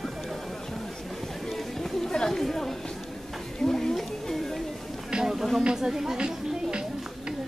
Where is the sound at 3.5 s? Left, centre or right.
Centre.